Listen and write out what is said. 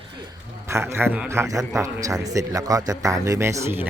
พระท่านตักฉันเสร็จแล้วก็จะตามด้วยแม่ชีนะ